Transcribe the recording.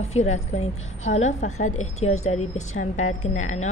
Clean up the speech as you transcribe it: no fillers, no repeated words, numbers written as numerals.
رد کنید. حالا فقط احتیاج دارید به چند برگ نعنا.